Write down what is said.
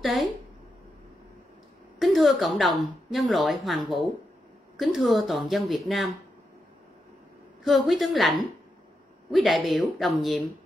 Tế. Kính thưa cộng đồng nhân loại Hoàng Vũ, kính thưa toàn dân Việt Nam, thưa quý tướng lãnh, quý đại biểu đồng nhiệm.